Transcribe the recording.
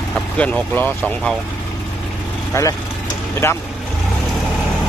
ขับเคลื่อน6 ล้อ2 เพลา ไปเลย ไอ้ดำ